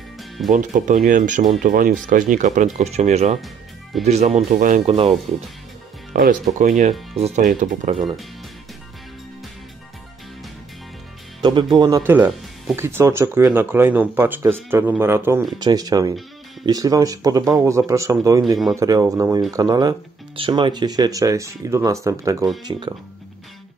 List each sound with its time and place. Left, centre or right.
0.5 s speech: right
6.1 s speech: right
11.4 s speech: centre